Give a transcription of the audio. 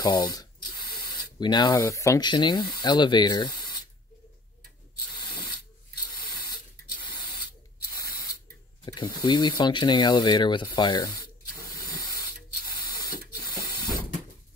Called. We now have a functioning elevator. A completely functioning elevator with a fire.